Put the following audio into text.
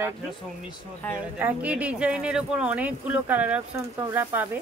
1800, 1900, একই ডিজাইনের ওপর অনেকগুলো কালার অপশন তোমরা পাবে।